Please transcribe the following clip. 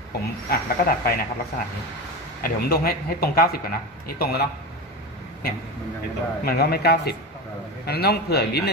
ผมอ่ะแล้วก็ดัดไปนะครับ ลักษณะนี้ อ่ะเดี๋ยวผมดูให้ตรง 90ก่อนนะนี่ตรงแล้วเนาะ เนี่ย มันยังไม่ได้ มันก็ไม่ 90มันต้องเผื่อนิดนึง